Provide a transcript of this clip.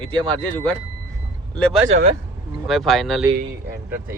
મિત્યા, મારજે જુગાડ. લે બસ, હવે અમે ફાઇનલી એન્ટર થઈ.